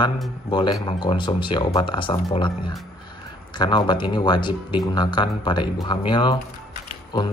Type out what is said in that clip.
Boleh mengkonsumsi obat asam folatnya. Karena obat ini wajib digunakan pada ibu hamil.